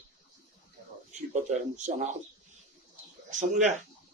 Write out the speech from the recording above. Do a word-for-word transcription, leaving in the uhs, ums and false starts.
Fico até emocionado. Essa mulher.